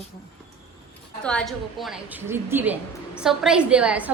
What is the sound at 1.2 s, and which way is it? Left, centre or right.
A woman's voice, centre.